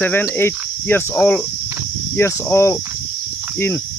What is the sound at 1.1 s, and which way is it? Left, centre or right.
Speech, centre.